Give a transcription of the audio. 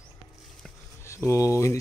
So hindi.